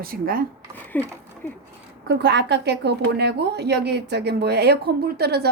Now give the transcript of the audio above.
옷인가? 그 아깝게 그거 보내고 여기 저기 뭐야 에어컨 물 떨어져.